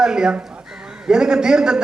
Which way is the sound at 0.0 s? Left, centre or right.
Centre.